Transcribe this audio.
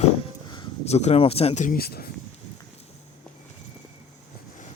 Зокрема в центрі міста.